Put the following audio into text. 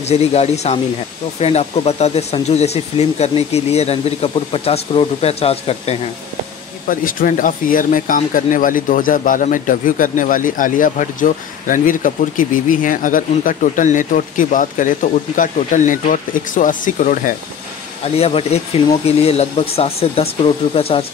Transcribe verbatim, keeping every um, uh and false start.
Luxury गाड़ी शामिल है। तो फ्रेंड, आपको बता दें, संजू जैसी फिल्म करने के लिए रणबीर कपूर पचास करोड़ रुपया चार्ज करते हैं। पर student of year में काम करने वाली, दो हज़ार बारह में डेब्यू करने वाली आलिया भट्ट, जो रणबीर कपूर की बीवी हैं, अगर उनका total net worth की बात करें तो उनका total net worth एक सौ अस्सी करोड़ है। आलिया भट्ट एक फिल्मों के लिए लगभग सात से दस करोड़ रुपया चार्ज।